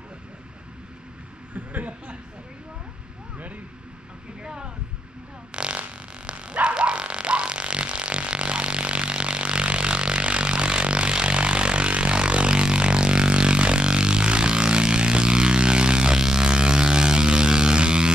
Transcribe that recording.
You ready? Can you see where you are? Yeah. Ready? Okay, here it goes. Here we go.